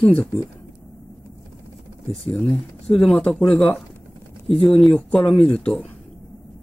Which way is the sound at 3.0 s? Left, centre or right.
Centre.